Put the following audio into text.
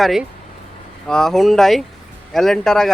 গাড়ি, হুন্ডাই এলান্ট্রা।